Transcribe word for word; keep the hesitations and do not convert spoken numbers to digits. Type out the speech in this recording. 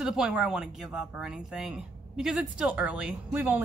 To the point where I want to give up or anything, because it's still early. We've only